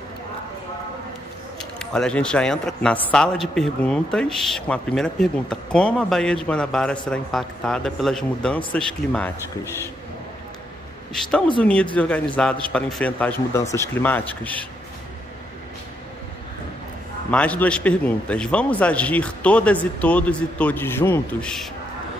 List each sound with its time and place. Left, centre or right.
1.6 s speech: centre
11.2 s speech: centre
17.3 s speech: centre